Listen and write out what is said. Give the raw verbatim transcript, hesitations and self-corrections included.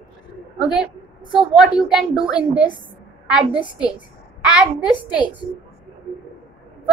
Okay, so what you can do in this at this stage? At this stage,